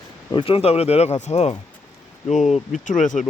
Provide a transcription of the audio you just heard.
여기 좀 이따 우리 내려가서 요 밑으로 해서.